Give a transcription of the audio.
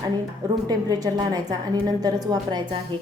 आणि रूम टेम्परेचरला आणायचा आणि नंतरच वापरायचा आहे.